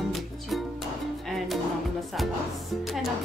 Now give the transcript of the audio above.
Mirchi and normal masalas and.